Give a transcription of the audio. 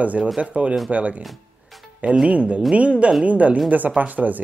Traseira. Vou até ficar olhando para ela aqui. É linda, linda, linda, linda essa parte traseira.